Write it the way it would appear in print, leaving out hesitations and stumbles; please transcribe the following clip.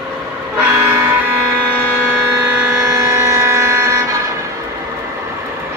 (no speech)